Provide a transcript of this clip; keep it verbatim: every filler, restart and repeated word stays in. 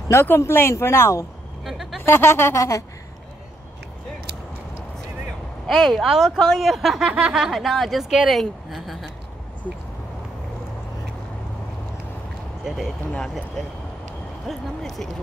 No complaint for now. Hey, I will call you. No, just kidding.